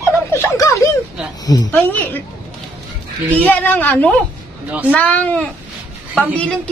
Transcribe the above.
Alam ko saan galing. Pahingi. Tiya ng ano, Dos. ng pambiling.